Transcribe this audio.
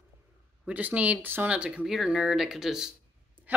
We just need someone that's a computer nerd that could just